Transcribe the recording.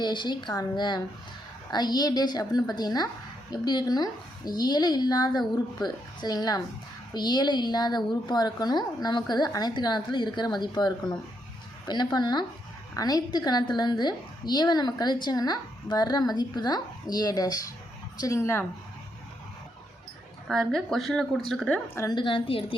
டேஷை காண்க. A dash அப்படின்னு பார்த்தீங்கன்னா எப்படி இருக்கணும்? ஏழு இல்லாத உறுப்பு, சரிங்களா? இப்போ ஏழு இல்லாத உறுப்பாக இருக்கணும். நமக்கு அது அனைத்து கணத்தில் இருக்கிற மதிப்பாக இருக்கணும். இப்போ என்ன பண்ணலாம்? அனைத்து கணத்துலேருந்து ஏவை நம்ம கழிச்சாங்கன்னா வர்ற மதிப்பு தான் ஏ டேஷ், சரிங்களா? பாருங்கள், கொஷனில் கொடுத்துருக்குற ரெண்டு கணத்தையும் எடுத்து.